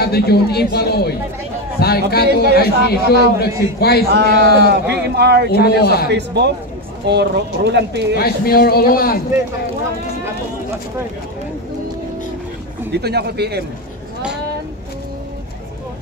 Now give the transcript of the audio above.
John Ibaloy. Say kato ay si Isog si Vice Mayor VMR channel sa Facebook or Roland PH. Vice Mayor Oloan. Dito niya ako PM. 1, 2.